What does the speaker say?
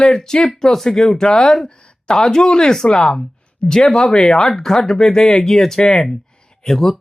Chief prosecutor Tajul Islam যেভাবে আটঘাট বেঁধে এগিয়েছেন।